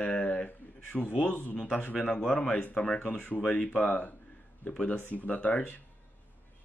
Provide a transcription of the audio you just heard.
Chuvoso, não tá chovendo agora, mas tá marcando chuva ali pra depois das 5 da tarde.